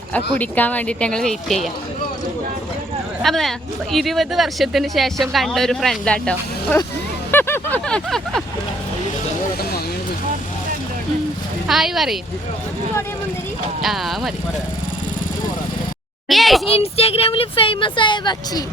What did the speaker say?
കുടിക്കാൻ വേണ്ടിയിട്ട് ഞങ്ങൾ വെയിറ്റ് ചെയ്യാം. അപ്പൊ 20 വർഷത്തിന് ശേഷം കണ്ട ഒരു ഫ്രണ്ടാട്ടോ. ഹായ് പറയും. ആ മതി. ഇൻസ്റ്റാഗ്രാമിൽ ഫേമസ് ആയ പക്ഷി.